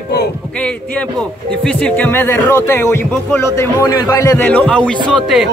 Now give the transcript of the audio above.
Ok, tiempo, difícil que me derrote. Hoy invoco los demonios, el baile de los ahuizotes.